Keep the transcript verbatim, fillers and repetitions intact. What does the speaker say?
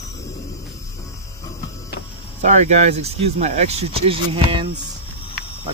Sorry guys, excuse my extra jizzy hands.